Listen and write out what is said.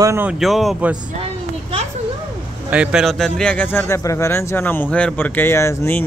Bueno, yo pues... Yo en mi caso no. Pero tendría que ser de preferencia una mujer porque ella es niña.